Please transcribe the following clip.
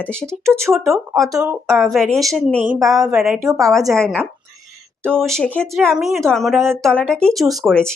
সেটা একটু ছোট, অত ভ্যারিয়েশন নেই বা ভ্যারাইটিও পাওয়া যায় না। তো সেক্ষেত্রে আমি ধর্মতলাটাকেই চুজ করেছি।